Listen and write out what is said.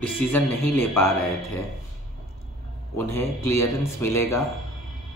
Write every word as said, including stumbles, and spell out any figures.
Decision नहीं ले पा रहे थे, उन्हें क्लियरेंस मिलेगा।